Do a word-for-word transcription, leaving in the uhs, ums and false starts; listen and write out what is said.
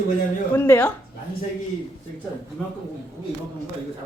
뭐냐면 뭔데요? 만색이 저기 있잖아. 이만큼 고기 이만큼인가 이거.